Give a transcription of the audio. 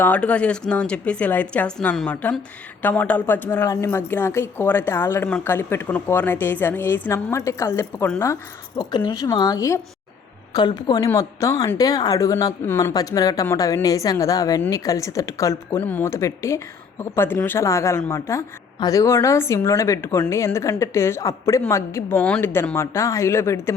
ఘాటుగా చేసుకుందాం అని చెప్పేసి ఇలా అయితే చేస్తున్నాను అనమాట. టమాటాలు పచ్చిమిరపకాయలు అన్నీ మగ్గినాక ఈ కూర అయితే ఆల్రెడీ మనం కలిపి పెట్టుకున్న కూరని అయితే వేసాను. వేసినమ్మటే కలదిప్పకుండా ఒక్క నిమిషం ఆగి కలుపుకొని మొత్తం, అంటే అడుగున మనం పచ్చిమిరపకాయ టమాటా అవన్నీ వేసాం కదా, అవన్నీ కలిసేటట్టు కలుపుకొని మూత పెట్టి ఒక 10 నిమిషాలు ఆగాలన్నమాట. అది కూడా సిమ్లోనే పెట్టుకోండి, ఎందుకంటే టేస్ట్ అప్పుడే మగ్గి బాగుండిద్ది అనమాట. హైలో పెడితే.